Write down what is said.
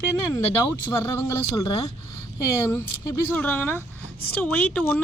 பேர் இந்த டவுட்ஸ் வர்றவங்கள சொல்கிறேன். எப்படி சொல்கிறாங்கன்னா, சிஸ்டர் ஒயிட் ஒன்று.